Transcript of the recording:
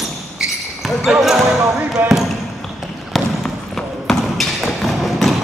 Let's go, ain't gonna rebound.